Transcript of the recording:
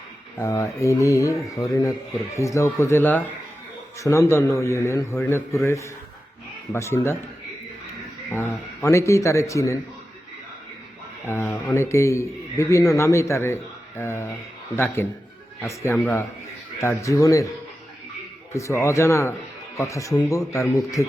ইনি হরিনাথপুর হিজলা উপজেলা সুনামধন্য ইউনিয়ন হরিনাথপুরের বাসিন্দা। অনেকেই তারে চিনেন, অনেকেই বিভিন্ন নামেই তারে ডাকেন। আজকে আমরা তার জীবনের কিছু অজানা কথা শুনবো তার মুখ থেকে।